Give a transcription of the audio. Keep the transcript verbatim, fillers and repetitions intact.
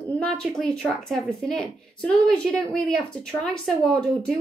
magically attract everything in. So in other words, you don't really have to try so hard or do